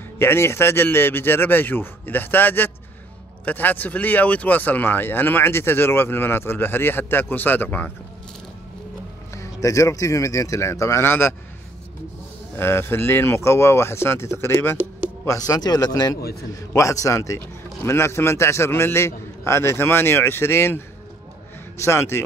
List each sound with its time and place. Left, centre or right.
0.2 s speech: left
9.3 s a man's voice: left
12.5 s a man's voice: left
15.2 s a man's voice: left
21.8 s a man's voice: left